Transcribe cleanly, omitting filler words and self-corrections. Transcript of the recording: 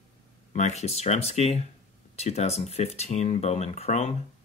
Mike Yastrzemski, 2015 Bowman Chrome.